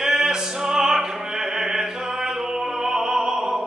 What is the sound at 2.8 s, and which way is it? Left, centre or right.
Opera, centre.